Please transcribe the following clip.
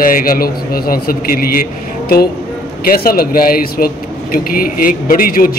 जाएगा लोकसभा सांसद के लिए, तो कैसा लग रहा है इस वक्त, क्योंकि एक बड़ी जो